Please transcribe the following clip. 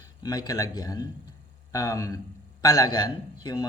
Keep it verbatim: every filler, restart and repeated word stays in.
May kalagyan, um, palagan, yung.